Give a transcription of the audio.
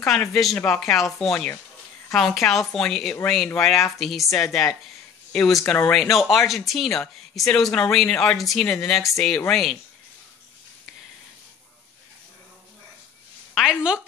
Kind of vision about California. How in California it rained right after he said that it was going to rain. No, Argentina. He said it was going to rain in Argentina, and the next day it rained. I looked